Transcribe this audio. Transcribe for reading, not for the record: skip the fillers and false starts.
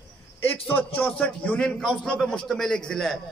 164 union काउंसिलों पर मुश्तमिल एक ज़िला है।